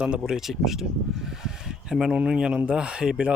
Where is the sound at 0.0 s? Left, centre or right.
Centre.